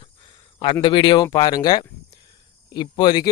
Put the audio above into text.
அந்த வீடியோவும் பாருங்கள். இப்போதைக்கு.